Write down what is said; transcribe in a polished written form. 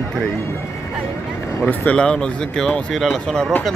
Increíble. Por este lado nos dicen que vamos a ir a la zona roja.